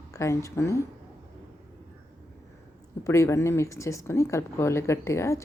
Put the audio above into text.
కాయించుకొని ఇప్పుడు ఇవన్నీ మిక్స్ చేసుకుని కలుపుకోవాలి గట్టిగా.